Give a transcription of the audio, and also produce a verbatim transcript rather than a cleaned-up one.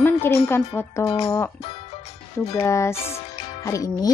Teman kirimkan foto tugas hari ini.